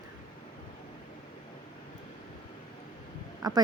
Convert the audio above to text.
അപ്പോൾ